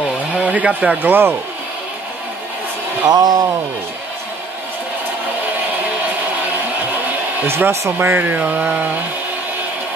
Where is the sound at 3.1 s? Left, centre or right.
Right.